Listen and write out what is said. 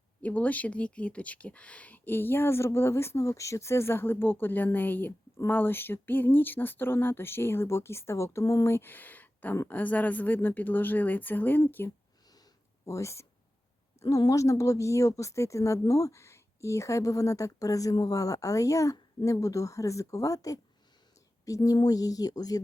І було ще дві квіточки. І я зробила висновок, що це заглибоко для неї. Мало що північна сторона, то ще й глибокий ставок. Тому ми там зараз, видно, підложили цеглинки. Ось. Ну, можна було б її опустити на дно, і хай би вона так перезимувала. Але я не буду ризикувати, підніму її у відро.